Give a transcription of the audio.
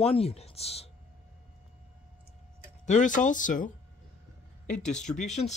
Units. There is also a distribution